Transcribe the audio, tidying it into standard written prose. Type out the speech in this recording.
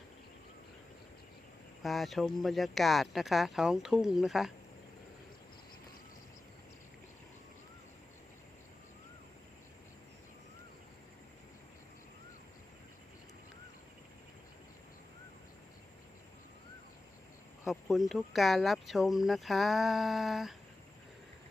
พาชมบรรยากาศนะคะ ท้องทุ่งนะคะ ขอบคุณทุกการรับชมนะคะ